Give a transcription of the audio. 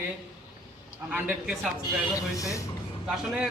100K subscriber হয়েছে। তো আসলে।